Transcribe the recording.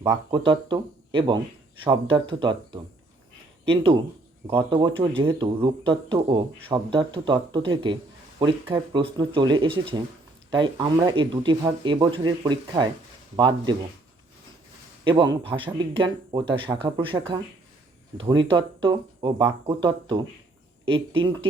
বাক্যতত্ত্ব এবং শব্দার্থ তত্ত্ব। কিন্তু গত বছর যেহেতু রূপতত্ত্ব ও শব্দার্থ তত্ত্ব থেকে পরীক্ষায় প্রশ্ন চলে এসেছে, তাই আমরা এই দুটি ভাগ এবছরের পরীক্ষায় বাদ দেব এবং ভাষাবিজ্ঞান ও তার শাখা প্রশাখা, ধ্বনিতত্ত্ব ও বাক্যতত্ত্ব এই তিনটি।